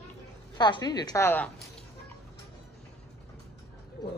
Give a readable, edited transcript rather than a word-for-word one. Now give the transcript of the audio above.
Josh, you need to try that.